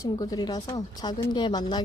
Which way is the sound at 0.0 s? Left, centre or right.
Centre.